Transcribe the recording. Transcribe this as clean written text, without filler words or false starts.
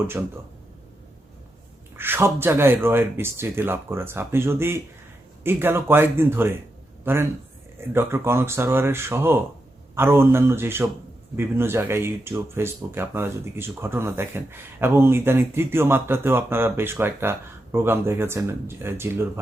পর্যন্ত সব জায়গায় রয়ের বিস্তৃতি লাভ করেছে। আপনি যদি এই গেল কয়েকদিন ধরে ধরেন ডক্টর কনক সারোয়ারের সহ আরও অন্যান্য যেসব বিভিন্ন জায়গায় ইউটিউব, ফেসবুকে আপনারা যদি কিছু ঘটনা দেখেন, এবং ইদানিং তৃতীয় মাত্রাতেও আপনারা বেশ কয়েকটা প্রোগ্রাম দেখেছেন জিল্লুর।